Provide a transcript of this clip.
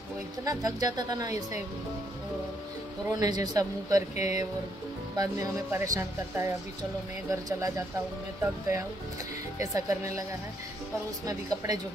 वो इतना थक जाता था ना ऐसे रोने जैसा मुंह करके, और बाद में हमें परेशान करता है, अभी चलो मैं घर चला जाता हूँ, मैं थक गया हूँ, ऐसा करने लगा है। और उसमें भी कपड़े जो।